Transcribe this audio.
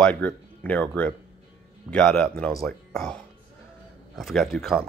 Wide grip, narrow grip, got up, and then I was like, oh, I forgot to do comp.